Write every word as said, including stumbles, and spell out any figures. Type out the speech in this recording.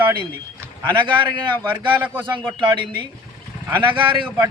కొట్లాడింది, అణగారిన వర్గాల కోసం కొట్లాడింది, అణగారి.